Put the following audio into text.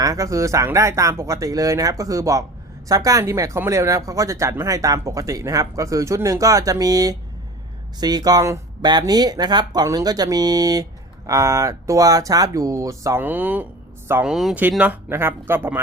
ก็คือสั่งได้ตามปกติเลยนะครับ ก็คือบอกชาร์ปก้านดีแม็กคอมเร็วนะครับเขาก็จะจัดมาให้ตามปกตินะครับ ก็คือชุดหนึ่งก็จะมี 4 กล่องแบบนี้นะครับ กล่องหนึ่งก็จะมี ตัวชาร์ปอยู่2ชิ้นเนาะนะครับ ก็ประมาณ